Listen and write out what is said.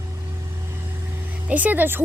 They said there's